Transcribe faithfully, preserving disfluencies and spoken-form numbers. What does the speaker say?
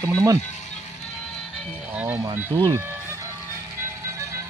Teman-teman. Wow, mantul.